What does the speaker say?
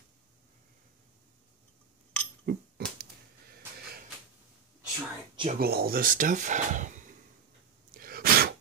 Try and juggle all this stuff.